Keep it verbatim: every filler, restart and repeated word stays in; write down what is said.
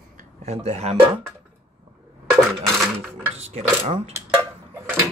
And the hammer. Put it underneath and just get it out.